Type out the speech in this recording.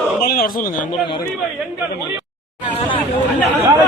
வர சொல்லுங்க.